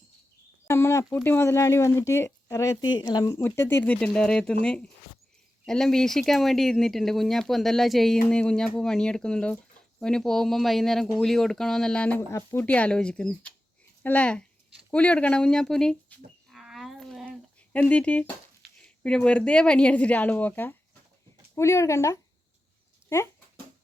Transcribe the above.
നമ്മൾ അപ്പൂട്ടി മുതലാളി വന്നിട്ട് ഇറയത്തി അല്ല മുറ്റത്തിരുന്നിട്ടുണ്ട്. ഇറയത്തുനിന്ന് എല്ലാം വീക്ഷിക്കാൻ വേണ്ടി ഇരുന്നിട്ടുണ്ട്. കുഞ്ഞാപ്പു എന്തെല്ലാം ചെയ്യുന്നു, കുഞ്ഞാപ്പു പണിയെടുക്കുന്നുണ്ടോ, അവന് പോകുമ്പം വൈകുന്നേരം കൂലി കൊടുക്കണമെന്നെല്ലാം അപ്പൂട്ടി ആലോചിക്കുന്നു അല്ലേ? കൂലി കൊടുക്കണോ കുഞ്ഞാപ്പൂന്? എന്തിട്ട് പിന്നെ വെറുതെ പണിയെടുത്തിട്ട് ആൾ പോക്കാ. കൂലി കൊടുക്കണ്ട. ഏ?